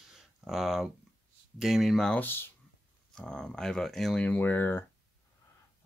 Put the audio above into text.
Gaming mouse. I have an Alienware.